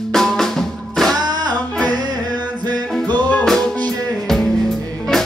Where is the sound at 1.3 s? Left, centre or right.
Right.